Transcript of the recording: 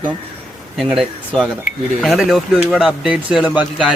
ഞങ്ങളുടെ സ്വാഗതം. വീഡിയോ ഞങ്ങളുടെ ലോഫ്റ്റിൽ ഒരുപാട് അപ്ഡേറ്റ്സുകളും ബാക്കി.